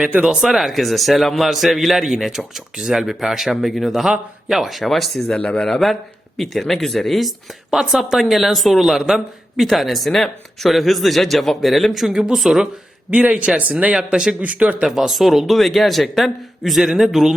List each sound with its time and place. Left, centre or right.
0.4 s speech: centre
5.4 s a man's voice: left
5.6 s speech: centre
12.0 s speech: centre
13.1 s speech: right
13.9 s speech: centre
14.4 s speech: right
14.8 s speech: centre